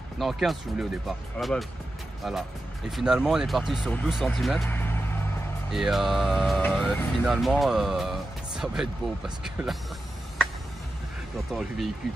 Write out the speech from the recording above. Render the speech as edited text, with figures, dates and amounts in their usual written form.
Non, 15 tu voulais au départ. À la base. Voilà. Et finalement, on est parti sur 12 cm. Et finalement, ça va être beau parce que là, j'entends le véhicule.